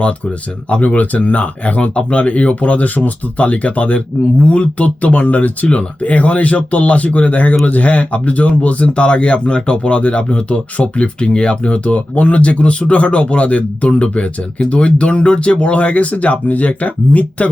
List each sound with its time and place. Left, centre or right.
0.7 s speech: left